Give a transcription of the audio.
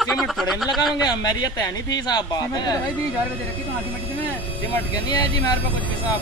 Cement थोड़े नहीं लगाएंगे हम, मेरी ये तय नहीं थी साहब बात है। भाई 20,000 रुपए दे रखी तो सीमेंट में। सीमेंट के नहीं है जी मेरे पे कुछ भी साहब।